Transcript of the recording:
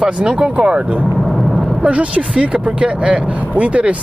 Fala assim, não concordo. Mas justifica, porque o interessante.